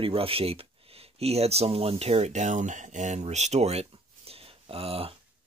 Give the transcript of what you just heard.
Rough shape. He had someone tear it down and restore it.